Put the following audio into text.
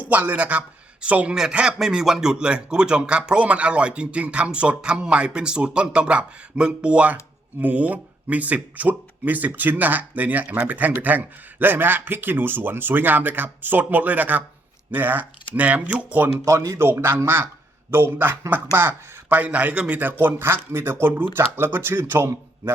กวันเลยนะครับส่งเนี่ยแทบไม่มีวันหยุดเลยคุณผู้ชมครับ เพราะว่ามันอร่อยจริง ๆทำสดทำใหม่เป็นสูตรต้นตำรับ เมืองปัวหมูมี 10 ชุดมี 10 ชิ้นนะฮะในเนี้ยเห็นไหมเป็นแท่งเป็นแท่ง แล้วเห็นไหมฮะพริกขี้หนูสวนสวยงามเลยครับ สดหมดเลยนะครับเนี่ยฮะแหนมยุคนตอนนี้โด่งดังมาก โด่งดังมากๆ ไปไหนก็มีแต่คนทัก มีแต่คนรู้จักแล้วก็ชื่นชมนะ